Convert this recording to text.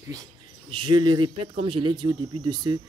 Je le répète comme je l'ai dit au début de ce